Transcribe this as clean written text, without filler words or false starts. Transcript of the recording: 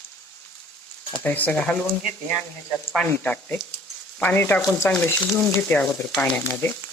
आता हे सगळं हलवून घेते आणि ह्याच्यात पाणी टाकते. पाणी टाकून चांगलं शिजवून घेते अगोदर पाण्यामध्ये.